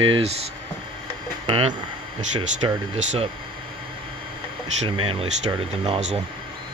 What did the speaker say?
Is I should have started this up. I should have manually started the nozzle.